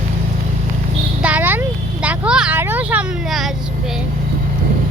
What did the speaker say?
দাঁড়ান, দেখো আরো সামনে আসবে।